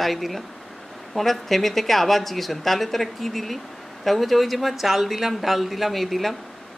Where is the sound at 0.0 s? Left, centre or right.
Centre.